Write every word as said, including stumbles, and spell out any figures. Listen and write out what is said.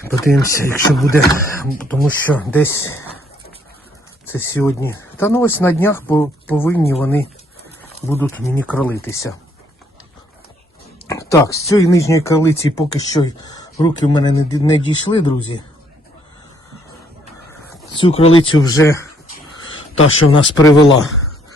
Подивимося, якщо буде, тому що десь це сьогодні. Та ну ось на днях по- повинні вони будуть мені кролитися. Так, з цієї нижньої кролиці поки що руки в мене не, ді- не дійшли, друзі. Цю кролицю вже та, що в нас привела.